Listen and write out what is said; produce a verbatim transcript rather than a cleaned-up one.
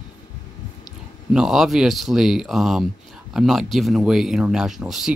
Now, obviously, um, I'm not giving away international secrets.